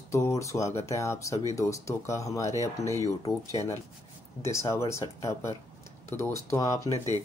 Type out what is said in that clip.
दोस्तों और स्वागत है आप सभी दोस्तों का हमारे अपने YouTube channel Disawar सट्टा पर। तो दोस्तों आपने देखा।